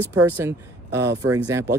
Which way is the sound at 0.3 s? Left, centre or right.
Centre.